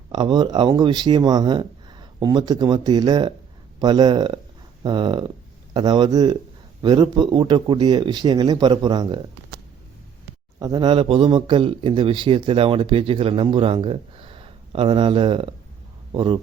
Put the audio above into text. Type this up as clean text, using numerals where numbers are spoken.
அவங்க விஷயமாக உம்மத்துக்கு மத்தியில் பல அதாவது வெறுப்பு ஊட்டக்கூடிய விஷயங்களையும் பரப்புகிறாங்க. அதனால் பொதுமக்கள் இந்த விஷயத்தில் அவங்களோட பேச்சுக்களை நம்புகிறாங்க. அதனால் ஒரு